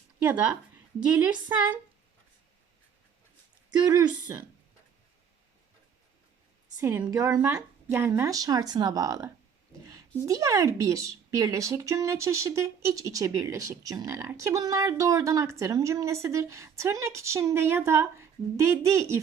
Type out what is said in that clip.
Ya da gelirsen görürsün. Senin görmen, gelmen şartına bağlı. Diğer bir birleşik cümle çeşidi iç içe birleşik cümleler ki bunlar doğrudan aktarım cümlesidir. Tırnak içinde ya da dedi.